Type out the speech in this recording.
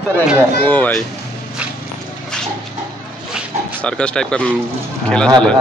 ओ भाई circus type का खेला चल रहा है।